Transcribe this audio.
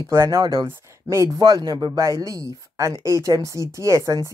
People and adults made vulnerable by LEAF and HMCTS and